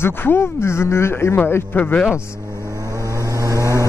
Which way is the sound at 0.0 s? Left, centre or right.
Left.